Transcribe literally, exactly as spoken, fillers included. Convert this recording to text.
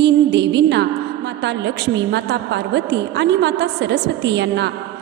तीन देवींना, माता लक्ष्मी, माता पार्वती आणि माता सरस्वती यांना.